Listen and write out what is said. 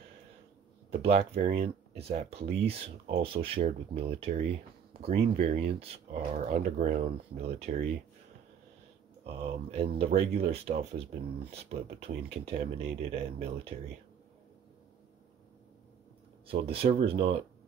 The black variant is at police, also shared with military. Green variants are underground military. And the regular stuff has been split between contaminated and military. So the server is not